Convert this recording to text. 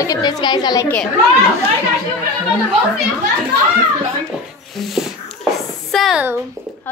Look at this, guys. I like it. So,